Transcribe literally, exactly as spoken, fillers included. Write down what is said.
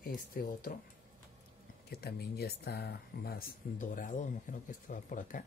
Este otro que también ya está más dorado, me imagino que este va por acá.